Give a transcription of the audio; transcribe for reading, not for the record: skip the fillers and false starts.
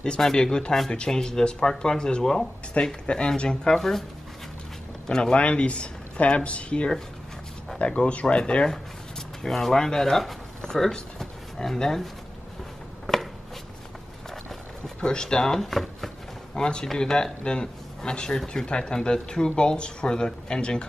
This might be a good time to change the spark plugs as well. Let's take the engine cover. I'm going to line these tabs here. That goes right there. So you're going to line that up first and then push down. And once you do that, then make sure to tighten the two bolts for the engine cover.